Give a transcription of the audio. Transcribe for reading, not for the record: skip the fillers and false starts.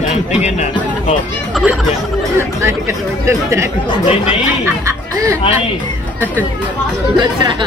Tingin na. Oh. Yeah. Ay, नहीं नहीं। आए। अच्छा।